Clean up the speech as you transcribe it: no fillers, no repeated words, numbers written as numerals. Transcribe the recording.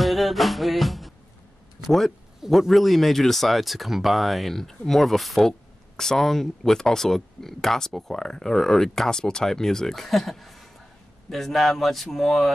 To be free. What really made you decide to combine more of a folk song with also a gospel choir or gospel type music? There's not much more.